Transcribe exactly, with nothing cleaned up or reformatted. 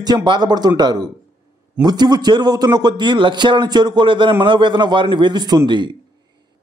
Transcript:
నిత్యం బాధపడుతుంటారు. మృత్యువు చేరువవుతున్న కొద్దీ లక్ష్యాలను చేరుకోలేదనే మనోవేదన వారిని వేధిస్తుంది.